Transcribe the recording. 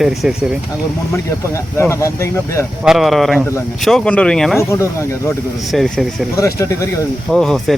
சரி சரி சரி. நாங்கள் ஒரு 3 மணிக்கு வைப்போங்க. வேணா வந்தீங்கன்னா அப்படியே வர வரேங்க. வந்துடலாங்க. ஷோ கொண்டு வருவீங்கண்ணா? கொண்டு வருவாங்க, ரோட்டுக்கு வருவாங்க. சரி சரி சரி. குதிரை ஸ்டேட்டுக்கு வரைக்கும் வருங்க. ஓஹோ, சரி.